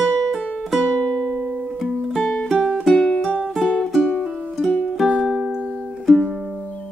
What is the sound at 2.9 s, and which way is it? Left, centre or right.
Music, centre.